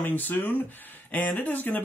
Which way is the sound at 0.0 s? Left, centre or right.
Left.